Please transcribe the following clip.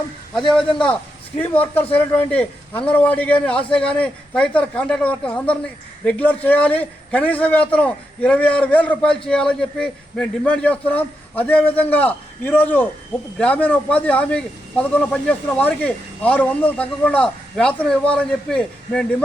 అదేవిధంగా scheme workers అయినటువంటి అంగన్వాడీ కానీ, ఆశ కానీ, తదితర కాంట్రాక్ట్ వర్కర్స్ అందరినీ రెగ్యులర్ చేయాలి. కనీస వేతనం 26,000 రూపాయలు చేయాలని చెప్పి మేము డిమాండ్ చేస్తున్నాం. అదేవిధంగా ఈరోజు గ్రామీణ ఉపాధి హామీ పథకంలో పనిచేస్తున్న వారికి 600 తగ్గకుండా వేతనం ఇవ్వాలని చెప్పి మేము డిమాండ్.